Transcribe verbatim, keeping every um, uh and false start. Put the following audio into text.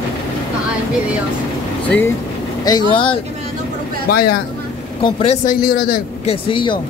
Ah, envidioso. Sí, e igual. Vaya, compré seis libras de quesillo.